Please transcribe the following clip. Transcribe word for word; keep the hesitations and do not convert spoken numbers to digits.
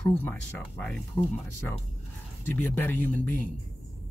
Improve myself. I improve myself to be a better human being.